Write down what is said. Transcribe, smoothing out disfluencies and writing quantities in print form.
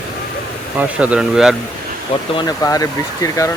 অসাধারণ। আর বর্তমানে পাহাড়ে বৃষ্টির কারণে।